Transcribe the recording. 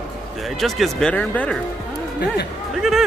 Yeah, it just gets better and better. Look at this.